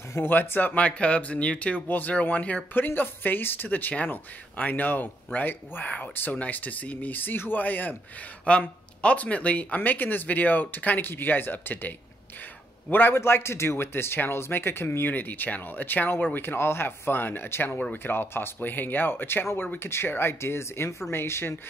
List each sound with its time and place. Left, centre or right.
0.1 s speech: left
2.7 s a man's voice: left
8.5 s speech: centre
12.9 s a man's voice: left